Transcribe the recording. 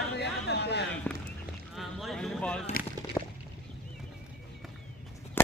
क्या करते हैं?